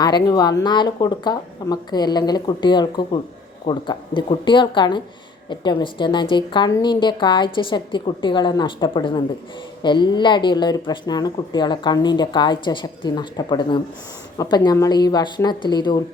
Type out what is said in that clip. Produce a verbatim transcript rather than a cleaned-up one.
ആരെങ്കിലും വന്നാൽ കൊടുക്കാം നമുക്ക്, അല്ലെങ്കിൽ കുട്ടികൾക്ക് കൊടുക്കാം. ഇത് കുട്ടികൾക്കാണ് ഏറ്റവും ബെസ്റ്റ്. എന്താണെന്ന് വെച്ചാൽ ഈ കണ്ണിൻ്റെ കാഴ്ച ശക്തി കുട്ടികളെ നഷ്ടപ്പെടുന്നുണ്ട്. എല്ലായിടത്തുള്ള ഒരു പ്രശ്നമാണ് കുട്ടികളെ കണ്ണിൻ്റെ കാഴ്ച ശക്തി നഷ്ടപ്പെടുന്നത്. അപ്പം നമ്മൾ ഈ ഭക്ഷണത്തിൽ ഇത്.